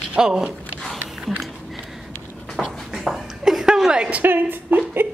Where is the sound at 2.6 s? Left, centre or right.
Centre.